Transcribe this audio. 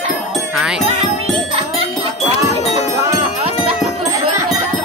Hai.